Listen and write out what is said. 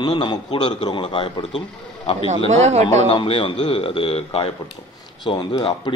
நம்ம கூட இருக்கிறவங்களை காயப்படுத்தும், அப்படி இல்லைன்னா நம்மளை நாமளே வந்து அது காயப்படுத்தும். ஸோ வந்து அப்படி.